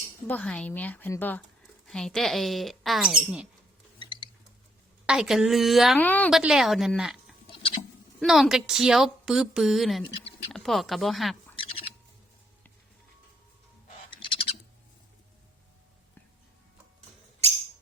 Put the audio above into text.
บ่ให้แหม เห็นบ่ ให้แต่ไอ้อ้ายเนี่ย อ้ายก็เหลืองเบิดแล้วนั่นน่ะ น้องก็เขียวปื้อๆ นั่น พ่อก็บ่ฮัก